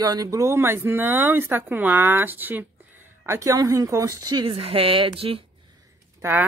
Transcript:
Ione Blue, mas não está com haste. Aqui é um Rincon Stiles Red, tá?